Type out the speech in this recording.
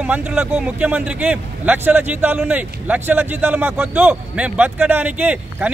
మంత్రులకు, ముఖ్యమంత్రికి లక్షల జీతాలు ఉన్నాయి. లక్షల జీతాలు మాకొద్దు, మేము బతకడానికి.